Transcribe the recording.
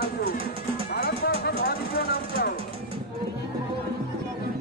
ভাৰতবৰ্ষত অদ্বিতীয় নাম তেওঁৰ।